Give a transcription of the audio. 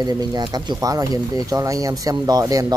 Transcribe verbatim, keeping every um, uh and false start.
Để mình cắm chìa khóa vào hiển thị cho anh em xem đỏ đèn đỏ.